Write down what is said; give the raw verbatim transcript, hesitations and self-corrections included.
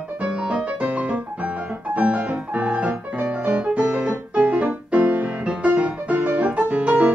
(no speech)